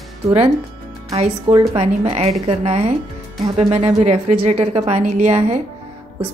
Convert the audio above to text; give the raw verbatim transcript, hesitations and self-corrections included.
तुरंत ice cold पानी में ऐड करना है। यहाँ पे मैंने अभी रेफ्रिजरेटर का पानी लिया है। उस।